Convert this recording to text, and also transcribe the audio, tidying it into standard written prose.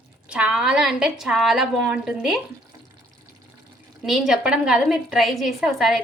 చాలా అంటే చాలా బాగుంటుంది. నేను చెప్పడం కాదు, మీరు ట్రై చేసి ఒకసారి.